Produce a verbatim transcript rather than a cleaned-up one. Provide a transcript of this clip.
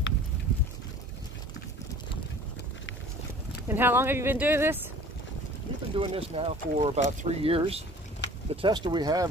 And how long have you been doing this? We've been doing this now for about three years. The tester we have